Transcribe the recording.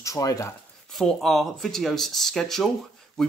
Try that. For our videos schedule, we